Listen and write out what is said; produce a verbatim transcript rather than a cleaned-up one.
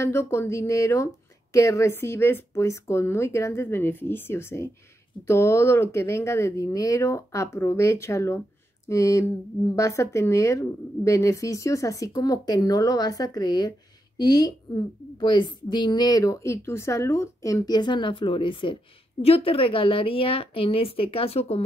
Con dinero que recibes pues con muy grandes beneficios, ¿eh? Todo lo que venga de dinero, aprovéchalo. Eh, vas a tener beneficios así como que no lo vas a creer. Y pues dinero y tu salud empiezan a florecer. Yo te regalaría en este caso como